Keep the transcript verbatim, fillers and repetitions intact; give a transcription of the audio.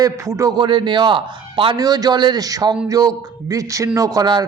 ফুটো করে নেওয়া পানীয় জলের সংযোগ বিচ্ছিন্ন করার।